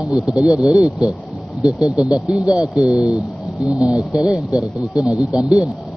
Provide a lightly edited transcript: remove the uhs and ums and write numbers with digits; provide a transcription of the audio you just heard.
Ángulo superior derecho de Selton da Silva, que tiene una excelente resolución allí también.